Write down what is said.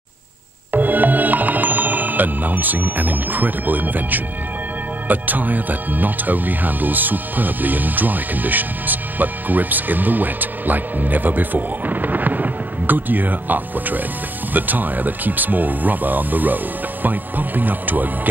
Announcing an incredible invention. A tire that not only handles superbly in dry conditions, but grips in the wet like never before. Goodyear Aquatred, the tire that keeps more rubber on the road by pumping up to a